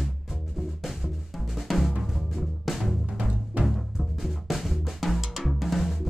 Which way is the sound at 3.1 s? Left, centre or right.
Right.